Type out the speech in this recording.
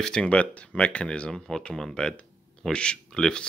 Lifting bed mechanism, Ottoman bed, which lifts.